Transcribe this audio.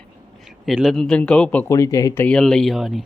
એટલે તો તને કહું, પકોડી ત્યાંથી તૈયાર લઈ આવવાની.